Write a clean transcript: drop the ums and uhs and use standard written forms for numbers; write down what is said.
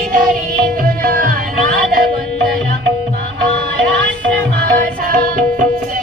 दरीतून नाद गुंतला महाराष्ट्र माझा.